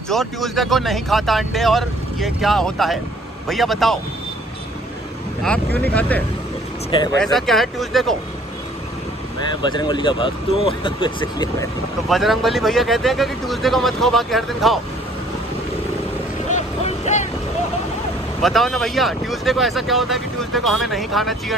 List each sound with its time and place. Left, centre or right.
0.1 s speech: centre
5.4 s speech: centre
6.9 s speech: centre
7.2 s speech: centre
9.6 s speech: centre
12.1 s speech: centre
16.4 s vehicle: left
18.4 s speech: centre